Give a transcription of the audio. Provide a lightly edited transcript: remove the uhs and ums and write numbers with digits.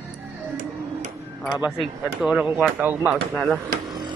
Basig adto na kong kwarta ugma usig na na.